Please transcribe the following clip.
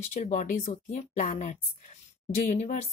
Celestial bodies होती हैं planets. जो यूनिवर्स।